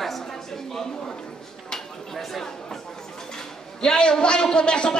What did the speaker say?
E aí, o Lion começa.